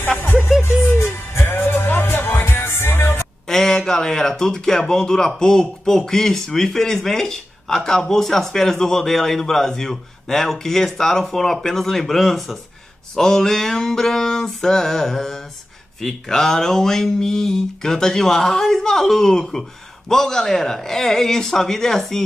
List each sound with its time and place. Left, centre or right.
0.7 s music: left
3.4 s a man's voice: centre